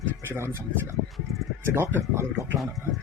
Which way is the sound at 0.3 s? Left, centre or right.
Right.